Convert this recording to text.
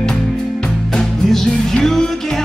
Is it you again?